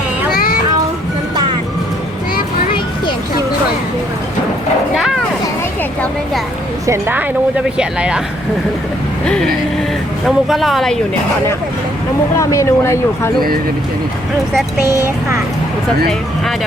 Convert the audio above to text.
เอาน้ำตาลแม่เขาให้เขียนช็อกโกแลต ได้ ให้เขียนช็อกโกแลต เขียนได้น้องมุกจะไปเขียนอะไรล่ะ น้องมุกก็รออะไรอยู่เนี่ยตอนเนี้ยน้องมุกรอเมนูอะไรอยู่คะลูก หมูสเต๊กค่ะ หมูสเต็กอ่ะเดี๋ยว